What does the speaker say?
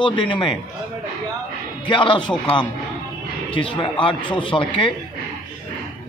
2 दिन में 1100 काम, जिसमें 800 सड़कें।